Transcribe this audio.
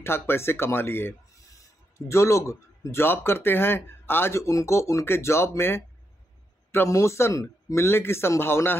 ठाक पैसे कमा लिए। जो लोग जॉब करते हैं आज उनको उनके जॉब में प्रमोशन मिलने की संभावना।